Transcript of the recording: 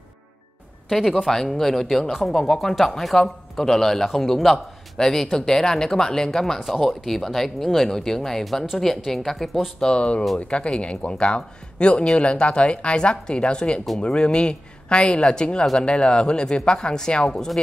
Thế thì có phải người nổi tiếng đã không còn quá quan trọng hay không? Câu trả lời là không đúng đâu. Bởi vì thực tế ra nếu các bạn lên các mạng xã hội thì vẫn thấy những người nổi tiếng này vẫn xuất hiện trên các cái poster rồi các cái hình ảnh quảng cáo. Ví dụ như là chúng ta thấy Isaac thì đang xuất hiện cùng với Realme, hay là chính là gần đây là huấn luyện viên Park Hang-seo cũng xuất hiện.